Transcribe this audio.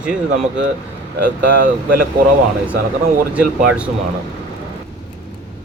നമുക്ക് വില കുറവാണ് ഈ സാധനം, കാരണം ഒറിജിനൽ പാർട്സുമാണ്.